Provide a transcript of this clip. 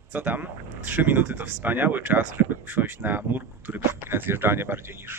Co tam? 3 minuty to wspaniały czas, żeby usiąść na murku, który przypomina zjeżdżalnię bardziej niż